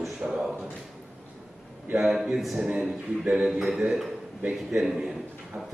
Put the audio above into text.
Sonuçlar aldı. Yani bir senelik bir belediyede beklenmeyen, hatta